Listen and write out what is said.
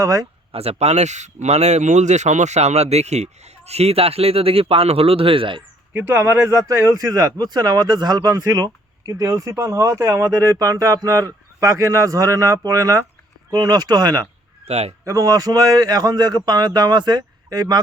ভাই। আচ্ছা, পানের মানে মূল যে সমস্যা আমরা দেখি, শীত আসলেই তো দেখি পান হলুদ হয়ে যায়। কিন্তু আমার এই জাতটা এলসি জাত, বুঝছেন? আমাদের ঝাল পান ছিল, কিন্তু এলসি পান হওয়াতে আমাদের এই পানটা আপনার পাকে না, ঝরে না, পড়ে না, কোনো নষ্ট হয় না। তাই। এবং অসময়ে এখন যে পানের দাম আছে এই মাঘ।